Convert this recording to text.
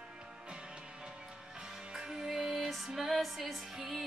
Christmas is here.